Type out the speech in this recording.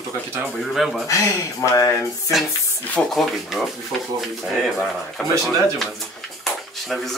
Kutoka kitambo, you remember? Hey, man, since before COVID, bro. Before COVID. Hey, bana. Kabla Umeshindaje, manzi? Shinda vizuri.